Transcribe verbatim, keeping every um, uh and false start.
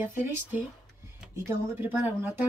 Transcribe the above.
A hacer este y tengo que preparar una tarta.